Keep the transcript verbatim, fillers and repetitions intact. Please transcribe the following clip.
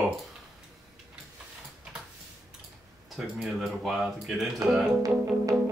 Took me a little while to get into that.